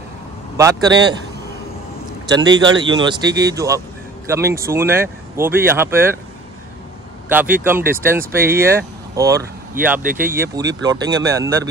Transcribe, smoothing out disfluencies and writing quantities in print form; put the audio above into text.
बात करें चंडीगढ़ यूनिवर्सिटी की जो कमिंग सून है, वो भी यहाँ पर काफ़ी कम डिस्टेंस पे ही है। और ये आप देखिए, ये पूरी प्लॉटिंग है, मैं अंदर भी।